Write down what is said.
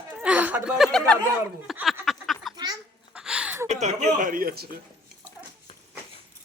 হাত বাড়িয়ে হাত মারবো। তাকিয়ে দাঁড়িয়ে আছে।